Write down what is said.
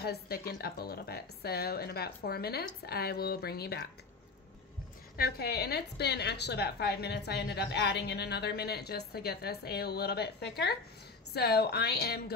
Has thickened up a little bit. So in about 4 minutes, I will bring you back. Okay, and it's been actually about 5 minutes. I ended up adding in another minute just to get this a little bit thicker. So I am